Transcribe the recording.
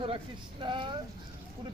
রাখিস না। কোনো।